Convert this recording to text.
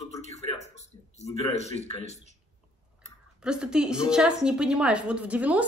Тут других вариантов просто нет. Тут выбираешь жизнь, конечно же. Просто ты сейчас не понимаешь, вот в 90